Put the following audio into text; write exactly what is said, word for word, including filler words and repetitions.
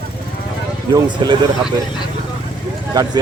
Young ছেলেদের হাতে। Guardian.